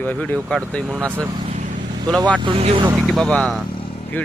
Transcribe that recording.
किंवा व्हिडिओ काढतोय म्हणून असं तुला वाटून घेऊ नको की बाबा.